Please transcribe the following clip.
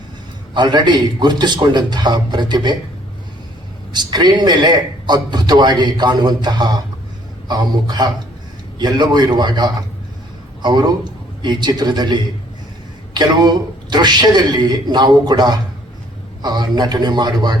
Already ಗುರುತಿಸಿಕೊಂಡಂತಹ ಪ್ರತಿಭೆ, screen ಮೇಲೆ ಅದ್ಭುತವಾಗಿ ಕಾಣುವಂತಹ ಆ ಮುಖ ಎಲ್ಲವೂ ಇರುವಾಗ ಅವರು ಈ ಚಿತ್ರದಲ್ಲಿ ಕೆಲವು ದೃಶ್ಯದಲ್ಲಿ ನಾವು ಕೂಡ ನಟನೆ ಮಾಡುವಾಗ.